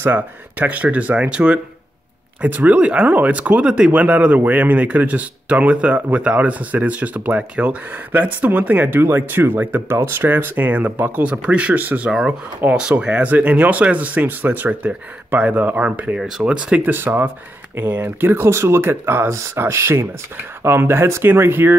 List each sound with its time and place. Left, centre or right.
0.0 s speech: right
12.1 s speech: centre
16.2 s speech: centre
16.9 s speech: right